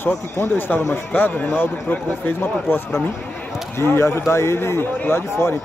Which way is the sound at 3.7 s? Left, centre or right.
Left.